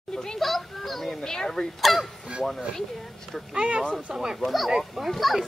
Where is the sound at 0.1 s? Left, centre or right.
Left.